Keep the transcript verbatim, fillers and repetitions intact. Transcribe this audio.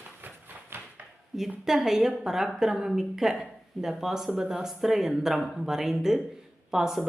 இத்தகைய பராக்கிரமமிக்க இந்த பாசுபதாஸ்திர யந்திரம் வரைந்து பாசுப.